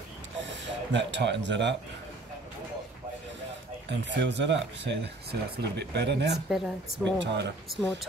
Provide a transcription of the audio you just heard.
And that tightens it up and fills it up. See, that's a little bit better now. It's better. It's more tighter. It's more.